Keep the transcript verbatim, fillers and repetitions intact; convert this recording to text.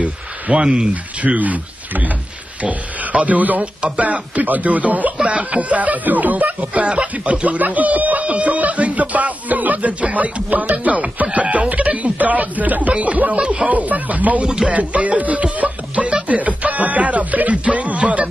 One, two, three, four. A do don't about a do don't about about a do don't about a do don't. Two things about me that you might wanna know. I don't eat dogs and I ain't no hoe. Mo that is. Dig this. I got a big thing, but I'm.